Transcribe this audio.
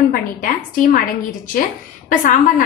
பண்ணிட்டேன், ஸ்டீம் அடங்கிருச்சு. இப்போ சாம்பார்.